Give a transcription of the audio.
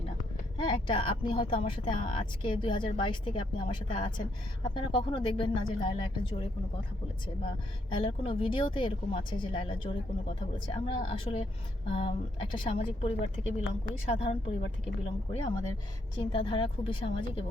না। হ্যাঁ, একটা আপনি হয়তো আমার সাথে আজকে 2022 থেকে আপনি আমার সাথে আছেন, আপনারা কখনো দেখবেন না যে লায়লা একটা জোরে কোনো কথা বলেছে বা লায়লার কোনো ভিডিওতে এরকম আছে যে লায়লা জোরে কোনো কথা বলেছে। আমরা আসলে একটা সামাজিক পরিবার থেকে বিলং করি, সাধারণ পরিবার থেকে বিলং করি। আমাদের চিন্তাধারা খুবই সামাজিক এবং